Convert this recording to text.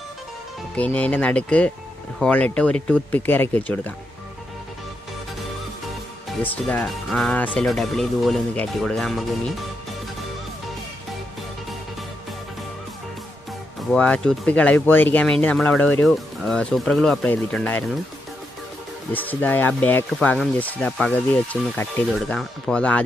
Okay, ഇനി അതിന്റെ നടുക്ക് ഹോളിട്ട് ഒരു ടൂത്ത് പിക്ക് ഇറക്കി വെച്ച് കൊടുക്കാം. ജസ്റ്റ് ഇതാ ആ സെല്ലോ ടേപ്പിൽ ഇതുപോലെ ഒന്ന് കയറ്റി കൊടുക്കാം നമുക്കിനി. അപ്പോൾ ആ ടൂത്ത് പിക്ക് ഇളകി പോകാതിരിക്കാൻ വേണ്ടി നമ്മളവിടെ ഒരു super glue apply ചെയ്തിട്ടുണ്ടായിരുന്നു. ജസ്റ്റ് ഇതാ ആ ബാക്ക് ഭാഗം ജസ്റ്റ് ഇതാ പകുതി വെച്ചൊന്ന് കട്ട് ചെയ്ത് കൊടുക്കാം. അപ്പോൾ അത്.